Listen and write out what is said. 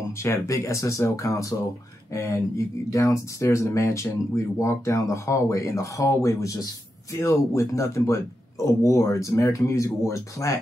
She had a big SSL console, and you downstairs in the mansion, we'd walk down the hallway, and the hallway was just filled with nothing but awards, American Music Awards, plaques.